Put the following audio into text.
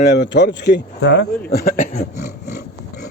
Lewatorskiej. Tak?